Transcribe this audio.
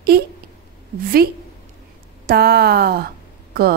I, V, Ta, K.